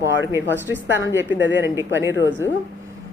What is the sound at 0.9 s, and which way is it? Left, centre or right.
A man's voice, centre.